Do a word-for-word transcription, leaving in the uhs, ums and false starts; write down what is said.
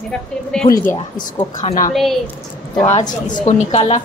भूल गया इसको खाना, तो आज इसको निकाला।